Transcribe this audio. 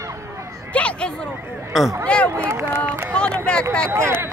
Get his little. There we go. Hold him back back there.